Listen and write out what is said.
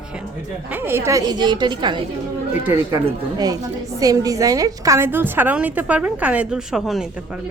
হ্যাঁ, এটা এই যে এটারই কানের দুল। এটারই কানের দুল। এই সেম ডিজাইনের কানের দুল ছাড়াও নিতে পারবেন, কানের দুল সহ নিতে পারবেন।